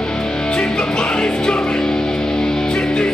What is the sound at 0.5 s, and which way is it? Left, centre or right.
Music, centre.